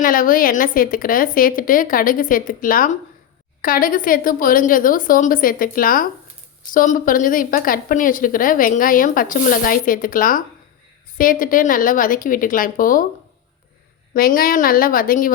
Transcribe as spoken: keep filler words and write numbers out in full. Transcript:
அளவு எண்ணெய் சேர்த்துக்கிறேன். சேர்த்துட்டு கடுகு சேர்த்துக்கலாம். கடுகு சேர்த்து பொரிஞ்சதும் சோம்பு சேர்த்துக்கலாம். சோம்பு பொரிஞ்சதும் இப்போ கட் பண்ணி வச்சுருக்கிற வெங்காயம், பச்சை மிளகாய் சேர்த்துக்கலாம். சேர்த்துட்டு நல்லா வதக்கி விட்டுக்கலாம். இப்போது வெங்காயம் நல்லா வதங்கி.